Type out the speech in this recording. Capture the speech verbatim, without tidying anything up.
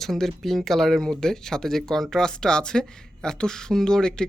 পছন্দের পিঙ্ক কালারের মধ্যে, সাথে যে কন্ট্রাস্টটা আছে, এত সুন্দর একটি।